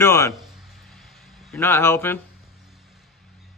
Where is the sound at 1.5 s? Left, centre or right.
Centre.